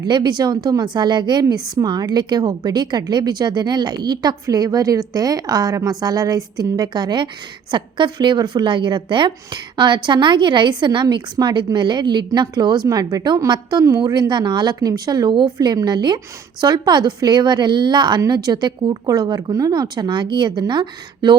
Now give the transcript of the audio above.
ಕಡಲೆ ಬೀಜ ಅಂತೂ ಮಸಾಲೆಗೆ ಮಿಸ್ ಮಾಡಲಿಕ್ಕೆ ಹೋಗಬೇಡಿ. ಕಡಲೆ ಬೀಜದೇ ಲೈಟಾಗಿ ಫ್ಲೇವರ್ ಇರುತ್ತೆ. ಆ ಮಸಾಲ ರೈಸ್ ತಿನ್ಬೇಕಾದ್ರೆ ಸಖತ್ ಫ್ಲೇವರ್ಫುಲ್ ಆಗಿರುತ್ತೆ. ಚೆನ್ನಾಗಿ ರೈಸನ್ನು ಮಿಕ್ಸ್ ಮಾಡಿದ ಮೇಲೆ ಲಿಡ್ನ ಕ್ಲೋಸ್ ಮಾಡಿಬಿಟ್ಟು ಮತ್ತೊಂದು 3ರಿಂದ 4 ನಿಮಿಷ ಲೋ ಫ್ಲೇಮ್ನಲ್ಲಿ ಸ್ವಲ್ಪ ಅದು ಫ್ಲೇವರ್ ಎಲ್ಲ ಅನ್ನದ ಜೊತೆ ಕೂಡ್ಕೊಳ್ಳೋವರೆಗೂ ನಾವು ಚೆನ್ನಾಗಿ ಅದನ್ನು ಲೋ.